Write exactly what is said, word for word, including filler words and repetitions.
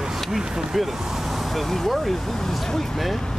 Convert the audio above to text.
Sweet from bitter. Because these worries, this is sweet, man.